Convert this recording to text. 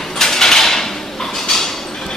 (no speech)